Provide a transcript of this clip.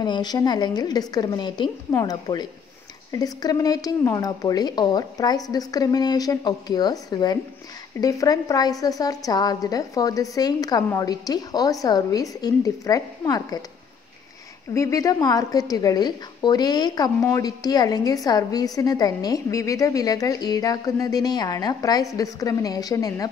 അല്ലെങ്കിൽ discriminating monopoly. Discriminating monopoly or price discrimination occurs when different prices are charged for the same commodity or service in different market. വിവിധ മാർക്കറ്റുകളിൽ ഒരേ commodity അല്ലെങ്കിൽ സർവീസിന് തന്നെ വിവിധ വിലകൾ ഈടാക്കുന്നതിനെയാണ് പ്രൈസ് ഡിസ്ക്രിമിനേഷൻ എന്ന്.